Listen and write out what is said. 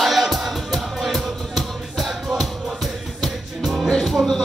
Responda.